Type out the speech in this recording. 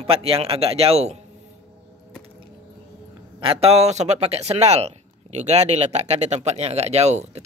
Tempat yang agak jauh. Atau sobat pakai sendal juga diletakkan di tempat yang agak jauh.